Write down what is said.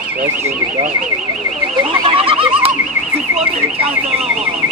Se for do Ricardão, ó.